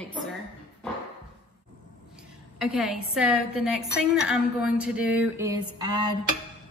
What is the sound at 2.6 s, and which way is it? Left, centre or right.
A woman's voice, centre.